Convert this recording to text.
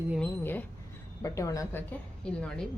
ಇದ್ದೀನಿ ಹಿಂಗೆ ಬಟ್ಟೆ ಒಣಗಾಕೋಕ್ಕೆ. ಇಲ್ಲಿ ನೋಡಿ.